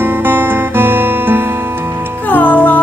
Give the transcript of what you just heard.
Kalau.